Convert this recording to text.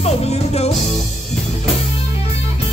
Smoke a little dope.